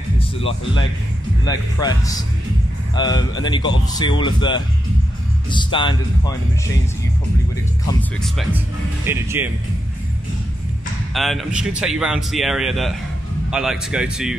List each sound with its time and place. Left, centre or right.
0.4 s speech: centre
7.8 s a man's voice: centre
11.1 s a man's voice: centre